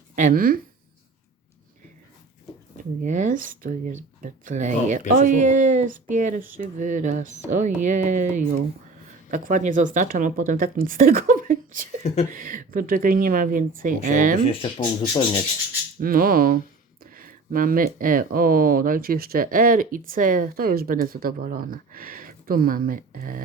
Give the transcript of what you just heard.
M. Tu jest Betlejem. O, pierwsze O, słowo. jest pierwszy wyraz. Ojeju. Tak ładnie zaznaczam, a potem tak nic z tego będzie. Poczekaj, nie ma więcej M. Musiałoby się jeszcze pouzupełniać. No. Mamy E. O, dajcie jeszcze R i C. To już będę zadowolona. Tu mamy E.